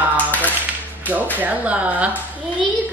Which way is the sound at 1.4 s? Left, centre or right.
Centre.